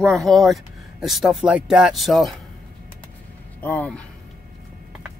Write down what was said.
Run hard and stuff like that. So,